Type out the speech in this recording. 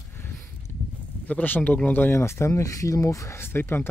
Zapraszam do oglądania następnych filmów z tej plantacji.